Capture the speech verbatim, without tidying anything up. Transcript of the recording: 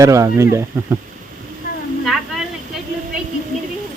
કરવા માંડ્યા. કાગળ કેટલું પેકિંગ કરવી.